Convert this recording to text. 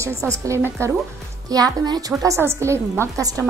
सा उसके लिए मैं करूँ। तो यहाँ पे मैंने छोटा सा उसके लिए एक मग कस्टमाइज।